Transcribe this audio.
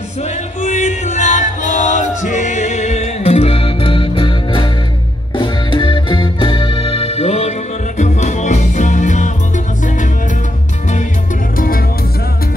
Hizo el huitlacoche. Con una raca famosa, la boda la celebró, allá por la Rumorosa.